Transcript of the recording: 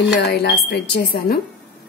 ఇలా స్ప్రెడ్ చేశాను.